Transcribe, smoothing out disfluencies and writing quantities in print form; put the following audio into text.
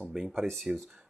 São bem parecidos.